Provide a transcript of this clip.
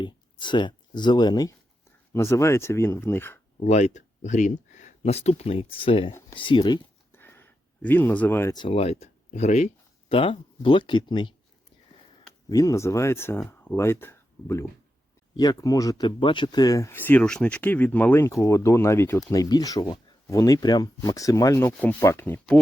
Це зелений, називається він в них Light Green. Наступний це сірий, він називається Light Grey, та блакитний. Він називається Light Blue. Як можете бачити, всі рушнички від маленького до навіть от найбільшого, вони прям максимально компактні. По